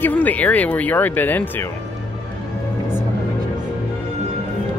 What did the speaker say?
Give them the area where you already been into.